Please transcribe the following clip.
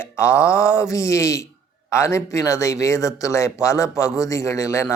ஆவியை அனுப்பினதை வேதத்தில் பல பகுதிகளில்.